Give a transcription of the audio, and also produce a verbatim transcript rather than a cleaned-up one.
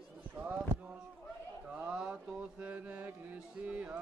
Τους άθλους κάτωθεν εκκλησία.